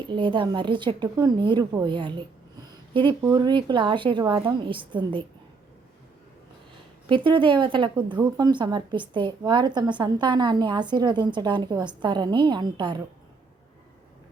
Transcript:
లేదా మర్రి చెట్టుకు నీరు పోయాలి. ఇది పూర్వీకుల ఆశీర్వాదం ఇస్తుంది. పితృదేవతలకు ధూపం సమర్పిస్తే వారు తమ సంతానాన్ని ఆశీర్వదించడానికి వస్తారని అంటారు.